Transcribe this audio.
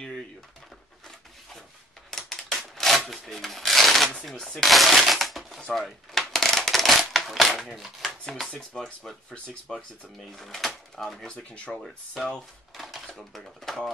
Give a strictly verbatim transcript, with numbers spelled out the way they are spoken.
Hear you. So, this baby. This thing was six bucks. Sorry. You can't hear me. This thing was six bucks, but for six bucks, it's amazing. Um, here's the controller itself. Let's go and bring up the card.